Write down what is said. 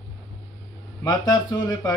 मातार चूल।